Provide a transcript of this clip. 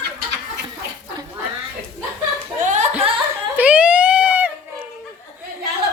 ปี๊บ